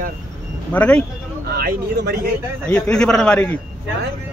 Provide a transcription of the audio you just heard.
मर गई? हाँ, आई नहीं तो मरी गई। ये कैसी मरने वाले की?